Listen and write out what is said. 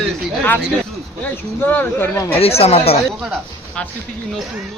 রিক্সা আমার দ্বারা। আজকে থেকে নতুন।